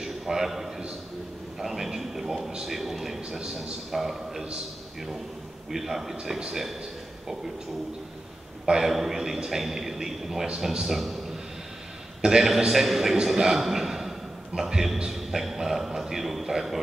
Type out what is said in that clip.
Required, because parliamentary democracy only exists insofar as, you know, we're happy to accept what we're told by a really tiny elite in Westminster. But then if I said things like that, my parents would think my dear old dad.